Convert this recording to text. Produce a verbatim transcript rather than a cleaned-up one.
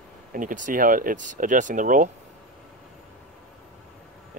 And you can see how it's adjusting the roll.